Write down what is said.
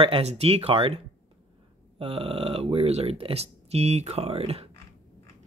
SD card. Where is our SD card?